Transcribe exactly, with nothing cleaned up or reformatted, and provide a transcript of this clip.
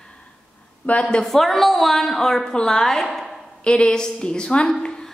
But the formal one or polite, it is this one.